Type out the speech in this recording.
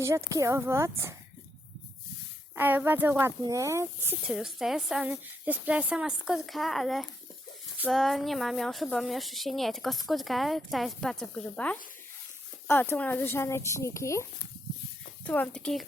Rzadki owoc, ale bardzo ładny. Cytrus to jest. On to jest prawie sama skórka, ale bo nie ma miąższu, bo miąższu się nie, tylko skórka, która jest bardzo gruba. O, tu mam różaneczniki. Tu mam taki